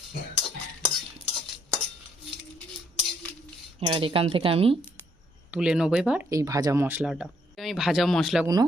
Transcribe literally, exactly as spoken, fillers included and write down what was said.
এবার এখান থেকে আমি তুলে নেবো এবার এই ভাজা মশলাটা। আমি ভাজা মশলাগুলো।